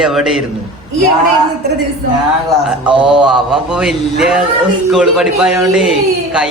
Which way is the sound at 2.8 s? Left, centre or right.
Centre.